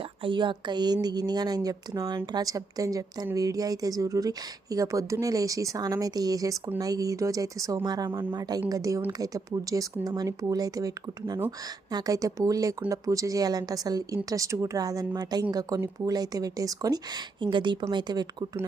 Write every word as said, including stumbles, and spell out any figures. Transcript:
అయ్యో అక్క ఏంది గిన్నిగా నేను చెప్తున్నావు అంటారా? చెప్తాను చెప్తాను, వీడియో అయితే జరూరి. ఇక పొద్దున్నే లేచి స్నానం అయితే చేసేసుకున్నా. ఇక ఈరోజు అయితే సోమవారం అనమాట. ఇంకా దేవునికి అయితే పూజ చేసుకుందామని పూలు అయితే పెట్టుకుంటున్నాను. నాకైతే పూలు లేకుండా పూజ చేయాలంటే అసలు ఇంట్రెస్ట్ కూడా రాదనమాట. ఇంకా కొన్ని పూలు అయితే పెట్టేసుకొని ఇంకా దీపం అయితే పెట్టుకుంటున్నాను.